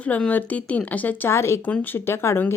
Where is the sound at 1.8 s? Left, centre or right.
Left.